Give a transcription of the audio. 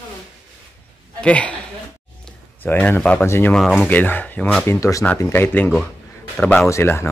Okay. So ayan, napapansin nyo mga kamukil, yung mga pintors natin kahit linggo, trabaho sila, no?